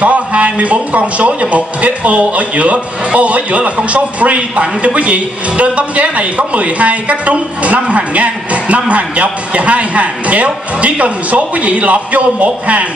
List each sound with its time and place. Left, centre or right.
0.0 s a man's voice: right